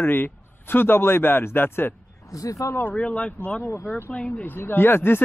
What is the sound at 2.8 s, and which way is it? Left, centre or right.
Speech, left.